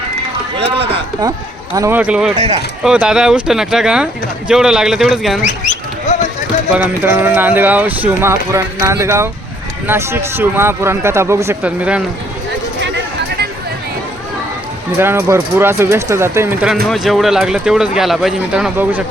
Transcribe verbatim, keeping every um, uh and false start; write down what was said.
ओळखलं का? हा आणि ओळखलं, ओळख. हो दादा, उष्ट नका का, जेवढं लागलं तेवढंच घ्या ना. बघा मित्रांनो, नांदगाव शिवमहापुराण, नांदगाव नाशिक शिवमहापुराण कथा बघू शकतात मित्रांनो. मित्रांनो, भरपूर असं वेस्ट जातं आहे मित्रांनो. जेवढं लागलं तेवढंच घ्यायला पाहिजे मित्रांनो, बघू शकता.